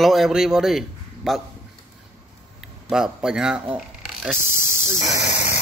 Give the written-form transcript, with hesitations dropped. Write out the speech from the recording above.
Hello everybody បើកបាទបញ្ហាអ S។